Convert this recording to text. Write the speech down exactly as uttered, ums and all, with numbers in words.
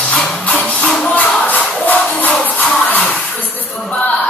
Shit that you are. All you hoes crying, Christopher Bosh.